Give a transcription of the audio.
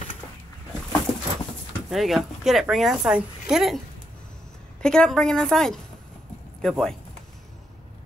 There you go. Get it. Bring it inside. Get it. Pick it up and bring it inside. Good boy.